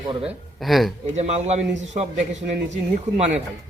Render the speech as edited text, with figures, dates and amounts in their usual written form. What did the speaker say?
করবে। হ্যাঁ। এই যে মালগুলো আমি নিচ্ছি সব দেখে শুনে নিচ্ছি, নিখুঁত মানে ভাই।